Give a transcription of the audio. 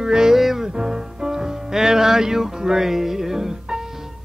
Rave and how you crave.